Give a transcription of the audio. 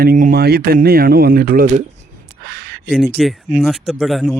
പ്ലാനിങ്ങുമായി തന്നെയാണ് വന്നിട്ടുള്ളത്. എനിക്ക് നഷ്ടപ്പെടാൻ.